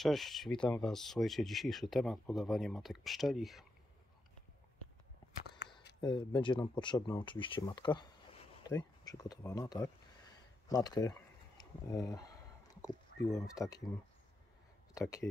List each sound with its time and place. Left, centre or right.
0.0 s speech: centre
5.9 s speech: centre
15.0 s speech: centre